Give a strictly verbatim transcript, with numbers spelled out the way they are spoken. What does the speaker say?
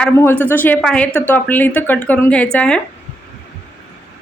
आर्महोलचा जो शेप आहे तर तो आपल्याला इथं कट करून घ्यायचा आहे.